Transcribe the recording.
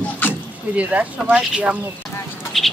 Kuri da shoba tiya mu.